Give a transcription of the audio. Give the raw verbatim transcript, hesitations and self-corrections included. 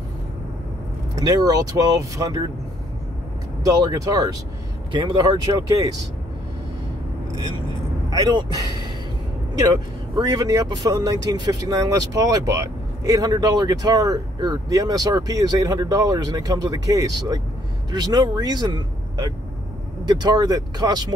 And they were all twelve hundred dollar guitars. Came with a hard shell case. And I don't, you know, or even the Epiphone nineteen fifty-nine Les Paul I bought. eight hundred dollar guitar, or the M S R P is eight hundred dollars and it comes with a case. Like, there's no reason a guitar that costs more